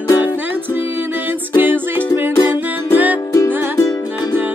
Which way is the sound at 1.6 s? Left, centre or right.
Right.